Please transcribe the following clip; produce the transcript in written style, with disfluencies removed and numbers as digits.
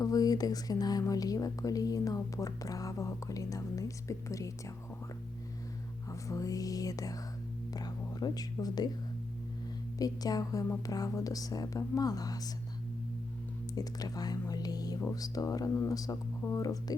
Видих, згинаємо ліве коліно, опор правого коліна вниз, підборіддя вгору. Видих, праворуч, вдих. Підтягуємо праву до себе, маласана. Відкриваємо ліву в сторону, носок вгору, вдих.